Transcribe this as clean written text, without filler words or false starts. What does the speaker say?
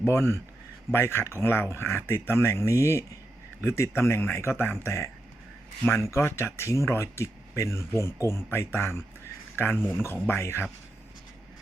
บนใบขัดของเราติดตำแหน่งนี้ หรือติดตำแหน่งไหนก็ตามแต่ มันก็จะทิ้งรอยจิกเป็นวงกลมไปตามการหมุนของใบครับ